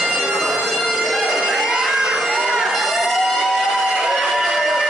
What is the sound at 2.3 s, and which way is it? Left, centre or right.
Crowd, centre.